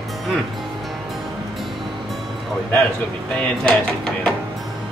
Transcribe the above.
Oh, yeah, that is going to be fantastic, man.